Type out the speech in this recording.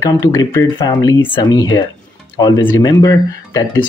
Welcome to Cryptrade family, Sami here. Always remember that this